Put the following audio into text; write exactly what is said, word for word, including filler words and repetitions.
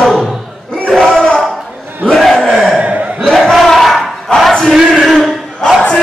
Ndị agha lele lekara achị iri achị.